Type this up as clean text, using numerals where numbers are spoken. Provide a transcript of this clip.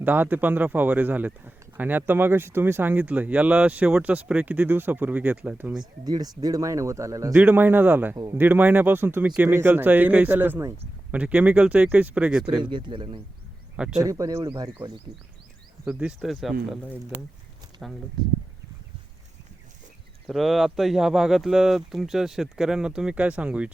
10 ते 15 फवारे झालेत. आणि आता मगाशी तुम्ही सांगितलं, याला शेवटचा स्प्रे किती दिवसापूर्वी घेतलाय तुम्ही? दीड महिना होत आलेला. 1.5 महिना झालाय. हो. 1.5 महिन्यापासून तुम्ही केमिकलचा एकही केमिकलच नाही. म्हणजे केमिकलचा एकही स्प्रे घेतलेला घेतलेला नाही. तरी पण एवढी भारी क्वालिटी. आता दिसतंयच आपल्याला एकदम चांगलंच. तर आता ह्या भागातल्या तुमच्या शेतकऱ्यांना तुम्ही काय सांगू इच्छिता?